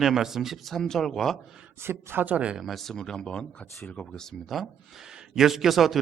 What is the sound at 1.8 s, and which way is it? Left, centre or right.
Speech, right.